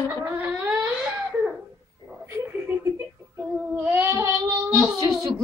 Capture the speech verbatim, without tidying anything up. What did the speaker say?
Ну все, все.